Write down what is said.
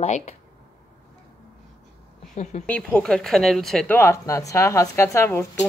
Like։ Մի փոքր քնելուց հետո արթնացա, հասկացա, որ տուն։